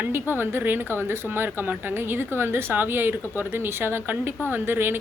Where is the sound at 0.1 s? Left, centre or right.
Right.